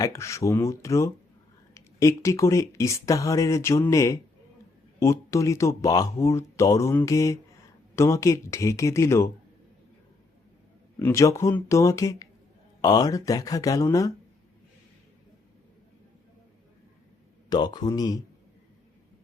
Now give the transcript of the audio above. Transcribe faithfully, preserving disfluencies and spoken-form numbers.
এক সমুদ্র একটি করে ইস্তাহারের জন্যে উত্তোলিত বাহুর তরঙ্গে তোমাকে ঢেকে দিল, যখন তোমাকে আর দেখা গেল না, তখনই।